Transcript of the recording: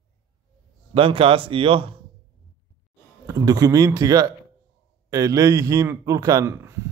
Dhankaas iyo dukumentiga ay leeyihiin dhulkan.